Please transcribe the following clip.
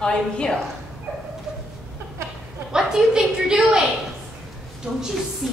I'm here. What do you think you're doing? Don't you see?